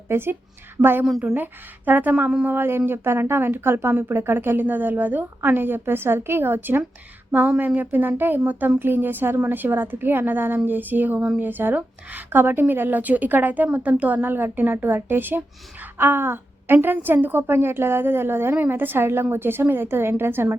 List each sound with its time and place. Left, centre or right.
0.1 s speech: right